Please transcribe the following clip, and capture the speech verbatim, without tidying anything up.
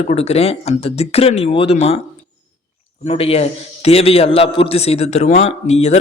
கொடுக்குறேன், அந்த திக்ரை நீ ஓதுமா, உன்னுடைய தேவையை அல்லாஹ் பூர்த்தி செய்து தருவான். நீ எதற்கு.